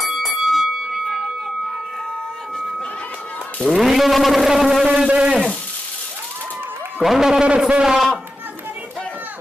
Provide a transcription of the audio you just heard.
Y nos vamos rápidamente con la tercera.